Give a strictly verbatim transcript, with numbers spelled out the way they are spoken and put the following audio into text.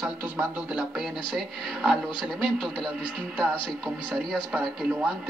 Altos mandos de la P N C a los elementos de las distintas comisarías para que lo antes